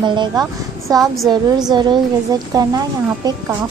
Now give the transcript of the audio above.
मिलेगा। सो आप ज़रूर ज़रूर विज़िट करना। यहाँ पे काफ़ी।